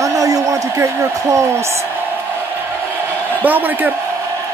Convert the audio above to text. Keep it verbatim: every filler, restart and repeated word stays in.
I know you want to get your claws, but I want to get.